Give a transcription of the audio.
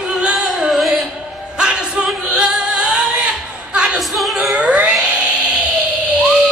Love you. I just want to love you. I just want to.